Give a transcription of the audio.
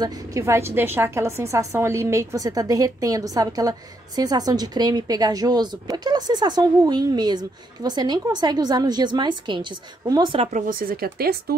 Que vai te deixar aquela sensação ali meio que você tá derretendo, sabe? Aquela sensação de creme pegajoso, aquela sensação ruim mesmo, que você nem consegue usar nos dias mais quentes. Vou mostrar pra vocês aqui a textura.